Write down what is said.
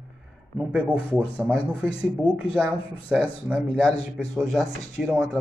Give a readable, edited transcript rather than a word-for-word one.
não pegou força, mas no Facebook já é um sucesso, né? Milhares de pessoas já assistiram através